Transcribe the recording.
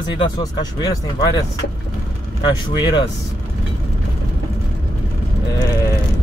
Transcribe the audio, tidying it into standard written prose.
Aí das suas cachoeiras, tem várias cachoeiras.